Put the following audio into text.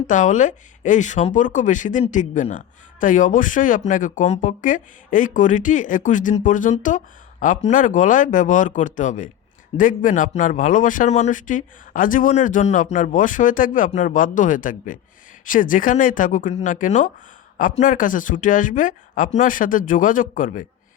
তাহলে এই সম্পর্ক বেশি দিন টিকবে না। তাই অবশ্যই আপনাকে কমপক্ষে এই কড়িটি 21 দিন পর্যন্ত আপনার গলায় ব্যবহার করতে হবে। দেখবেন আপনার ভালোবাসার মানুষটি আজীবনের জন্য আপনার বশ হয়ে থাকবে, আপনার বাধ্য হয়ে থাকবে। সে যেখানেই থাকুক না কেন আপনার কাছে ছুটে আসবে, আপনার সাথে যোগাযোগ করবে।